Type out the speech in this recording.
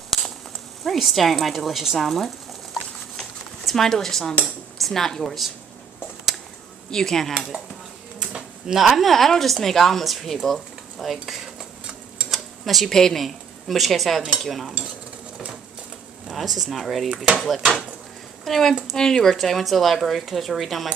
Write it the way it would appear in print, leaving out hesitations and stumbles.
Why are you staring at my delicious omelet? It's my delicious omelet. It's not yours. You can't have it. No, I don't just make omelets for people. Like, unless you paid me. In which case I would make you an omelet. Oh, this is not ready to be flipped. Anyway, I didn't do work today. I went to the library because I had to read down my